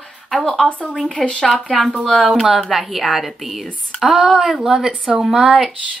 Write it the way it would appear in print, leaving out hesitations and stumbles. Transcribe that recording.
I will also link his shop down below. Love that he added these. Oh, I love it so much.